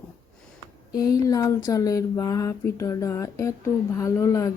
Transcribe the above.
এই লাল চালের বাহা পিঠাটা এত ভালো লাগে।